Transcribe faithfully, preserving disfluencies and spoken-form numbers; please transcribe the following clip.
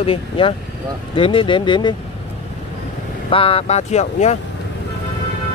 Đi nhá. Đếm đi, đếm đếm đi. Ba ba triệu nhá.